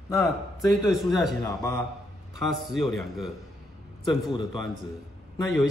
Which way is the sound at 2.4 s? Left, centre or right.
Centre.